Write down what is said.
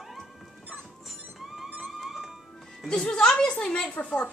This was obviously meant for 4